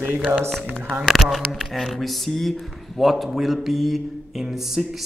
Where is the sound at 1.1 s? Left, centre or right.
Centre.